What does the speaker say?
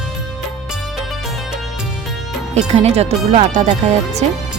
এখানে যতগুলো আটা দেখা যাচ্ছে।